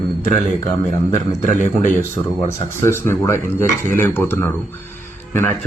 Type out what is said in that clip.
నిద్ర లేక మీరందరు నిద్ర లేకుండా చేస్తారు. వాడు సక్సెస్ని కూడా ఎంజాయ్ చేయలేకపోతున్నాడు. నేను యాక్చువల్.